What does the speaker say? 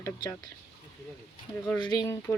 জাত। দেখো রিং।